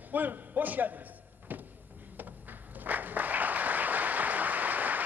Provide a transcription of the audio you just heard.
Buyurun, hoş geldiniz.